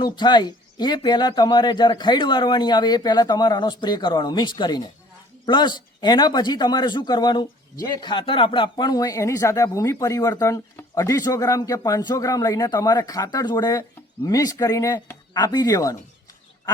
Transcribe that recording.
થાય એ પહેલાં તમારે જ્યારે ખૈડ વારવાની આવે એ પહેલાં તમારે આનો સ્પ્રે કરવાનો મિક્સ કરીને. પ્લસ એના પછી તમારે શું કરવાનું, જે ખાતર આપણે આપવાનું હોય એની સાથે આ ભૂમિ પરિવર્તન 250 ગ્રામ કે 500 ગ્રામ લઈને તમારે ખાતર જોડે મિક્સ કરીને આપી દેવાનું.